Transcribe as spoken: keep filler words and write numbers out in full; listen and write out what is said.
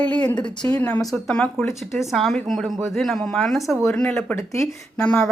எந்திரிச்சு நம்ம சுத்தமாக குளிச்சுட்டு சாமி கும்பிடும்போது நம்ம மனசை ஒருநிலைப்படுத்தி நம்ம.